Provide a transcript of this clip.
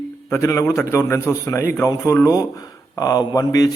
ప్రతి నెల కూడా 30,000 రెంట్స్ వస్తున్నాయి. గ్రౌండ్ ఫ్లోర్లో 1 BHK.